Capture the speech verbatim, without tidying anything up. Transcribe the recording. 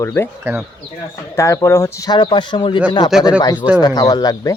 করবে। কেন? তারপরে হচ্ছে সাড়ে পাঁচশো মুরগির জন্য আপনাদের বাইশ বস্তা খাবার লাগবে।